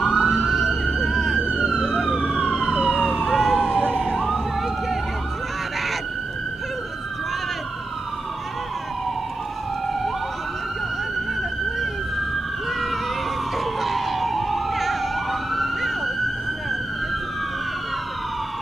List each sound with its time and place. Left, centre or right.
0.1 s emergency vehicle: centre
1.4 s police car: centre
1.8 s emergency vehicle: centre
2.1 s emergency vehicle: centre
2.9 s emergency vehicle: centre
13.7 s emergency vehicle: centre